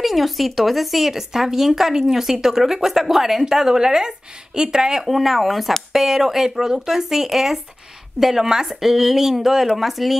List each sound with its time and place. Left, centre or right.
0.0 s speech: centre
5.0 s speech: centre